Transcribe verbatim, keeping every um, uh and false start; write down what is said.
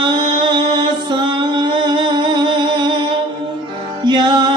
Ya.